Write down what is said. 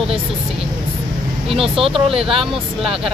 De sus hijos. Y nosotros le damos la